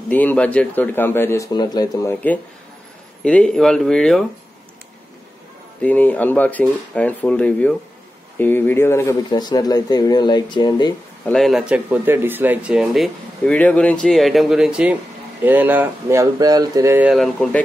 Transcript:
దీని బడ్జెట్ తోటి కంపేర్ చేసుకున్నట్లయితే మనకి. ఇది ఇవాళ వీడియో, దీని unboxing and full review. ఈ వీడియో కనుక మీకు నచ్చినట్లయితే వీడియోని లైక్ చేయండి, అలాగే నచ్చకపోతే డిస్లైక్ చేయండి. ఈ వీడియో గురించి, ఐటెం గురించి ఏదైనా మీ అభిప్రాయాలు తెలియజేయాలనుకుంటే.